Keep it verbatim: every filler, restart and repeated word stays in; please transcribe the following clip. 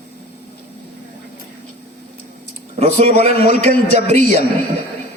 রসুল বলেন মুলকান জাবরিয়ান।